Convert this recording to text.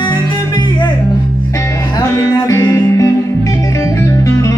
Enemy, yeah. How can that be?